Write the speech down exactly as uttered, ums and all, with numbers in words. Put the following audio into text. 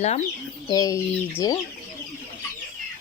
এই যে।